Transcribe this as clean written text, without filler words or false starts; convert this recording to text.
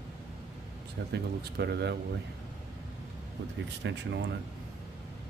See, I think it looks better that way with the extension on it.